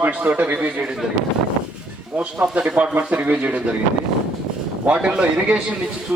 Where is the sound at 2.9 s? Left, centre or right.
Right.